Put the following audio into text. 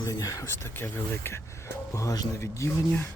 Ось таке велике багажне відділення.